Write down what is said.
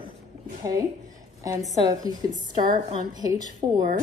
Okay, and so if you could start on page 4.